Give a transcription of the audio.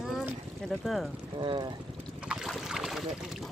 এটা তো। হ্যাঁ।